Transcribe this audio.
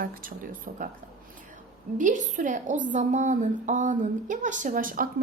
Çalıyor sokakta. Bir süre o zamanın, anın yavaş yavaş akması.